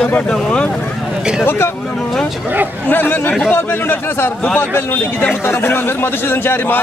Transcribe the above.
మేము భూపాలపల్లి నుండి వచ్చిన సార్, భూపాలపల్లి నుండి గిద్దెముత్తారం, భూపాలపల్లి మధుసూదన్ చారి.